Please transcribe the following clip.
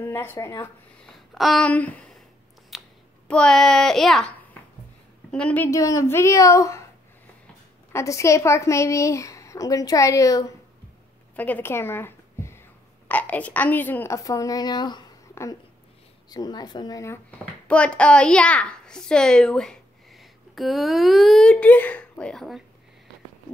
Mess right now. But yeah, I'm gonna be doing a video at the skate park maybe. I'm gonna try to, if I get the camera. I'm using a phone right now. I'm using my phone right now. But yeah, so good. Wait, hold on.